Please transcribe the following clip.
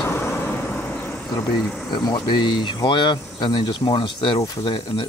It might be higher, and then just minus that off of that, and that.